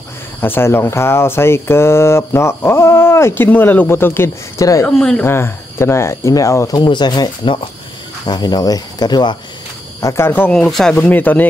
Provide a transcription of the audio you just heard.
ໃສ່ລອງເທົ້າ ໃສ່ເກີບເນາະ. ໂອ້ຍ ກິນມືແລ້ວລູກ ບໍ່ຕ້ອງກິນ ຈະໄດ້ ເອົາມືລູກ ຈະໄດ້ອີ່ແມ່ເອົາຖົງມືໃສ່ໃຫ້ເນາະ. ພີ່ນ້ອງເອີຍ ກໍຖືວ່າອາການຂອງລູກຊາຍບຸນມີຕອນນີ້